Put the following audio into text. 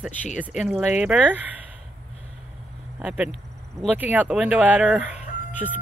That she is in labor. I've been looking out the window at her, just